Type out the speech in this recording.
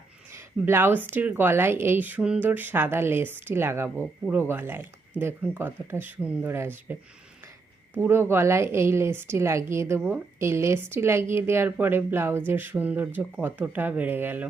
ব্লাউজটির গলায় এই সুন্দর সাদা লেসটি লাগাবো পুরো গলায়। দেখুন কতটা সুন্দর আসবে। পুরো গলায় এই লেসটি লাগিয়ে দেবো। এই লেসটি লাগিয়ে দেওয়ার পরে ব্লাউজের সৌন্দর্য কতটা বেড়ে গেল।